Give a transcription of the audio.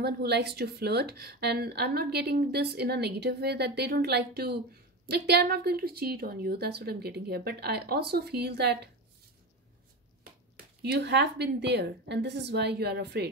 Who likes to flirt, and I'm not getting this in a negative way that they don't like to, like they are not going to cheat on you. That's what I'm getting here. But I also feel that you have been there and this is why you are afraid.